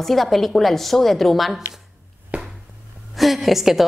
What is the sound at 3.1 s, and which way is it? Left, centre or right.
Speech, centre.